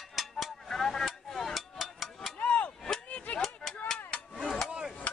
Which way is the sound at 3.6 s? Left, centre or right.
Left.